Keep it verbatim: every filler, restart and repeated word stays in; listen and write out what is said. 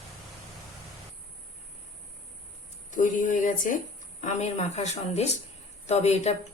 তৈরি হয়ে গেছে আমের মাখা সন্দেশ। তবে এটা।